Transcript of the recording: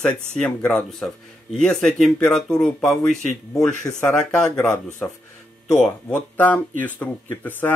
37 градусов. Если температуру повысить больше 40 градусов, то вот там из трубки ТСА.